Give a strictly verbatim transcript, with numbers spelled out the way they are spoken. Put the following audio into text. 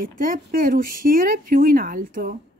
Per uscire più in alto.